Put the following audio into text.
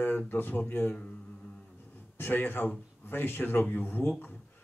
Dosłownie przejechał, wejście zrobił w łuk.